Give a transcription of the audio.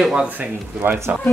While the thing, the lights off.